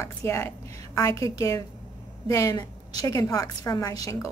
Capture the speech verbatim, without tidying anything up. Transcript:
Yet, I could give them chickenpox from my shingles.